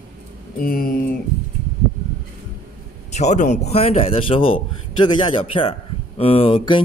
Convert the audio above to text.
调整宽窄的时候，这个压脚片儿，根。